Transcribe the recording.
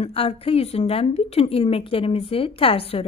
Arka yüzünden bütün ilmeklerimizi ters örelim.